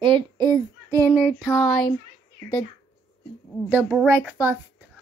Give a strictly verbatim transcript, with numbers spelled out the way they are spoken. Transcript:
It is dinner time. The, the breakfast